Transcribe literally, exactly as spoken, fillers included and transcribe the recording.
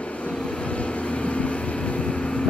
(no speech)